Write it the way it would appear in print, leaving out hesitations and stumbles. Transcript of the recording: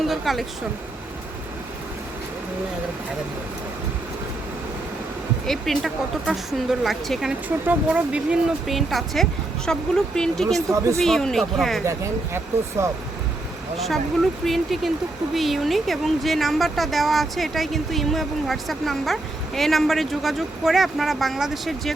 সুন্দর কালেকশন। এই প্রিন্টটা কতটা সুন্দর লাগছে। এখানে ছোট বড় বিভিন্ন প্রিন্ট আছে, সবগুলো প্রিন্টই কিন্তু খুবই ইউনিক। হ্যাঁ, দেখেন এত সফট, সবগুলো প্রিন্টই কিন্তু খুবই ইউনিক। এবং যে নাম্বারটা দেওয়া আছে এটাই কিন্তু ইমো এবং হোয়াটসঅ্যাপ নাম্বার। এই নাম্বারে যোগাযোগ করে আপনারা বাংলাদেশের যে